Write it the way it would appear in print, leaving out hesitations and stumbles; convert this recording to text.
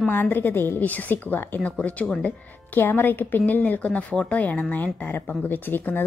മാന്ത്രികതയിൽ വിശ്വസിക്കുക എന്ന് കുറിച്ചുകൊണ്ട് ക്യാമറയ്ക്ക് പിന്നിൽ നിൽക്കുന്ന ഫോട്ടോയാണ് നയൻതാര പങ്കുവച്ചിരിക്കുന്നത്.